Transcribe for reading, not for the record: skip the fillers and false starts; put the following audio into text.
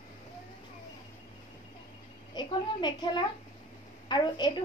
এইখন হ'ল মেখেলা আৰু এইটো।